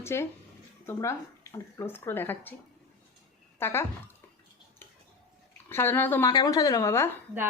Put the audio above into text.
হচ্ছে তোমরা অনেক ক্লোজ করে দেখাচ্ছি। টাকা সাজানো তো মা কেমন সাজালো বাবা?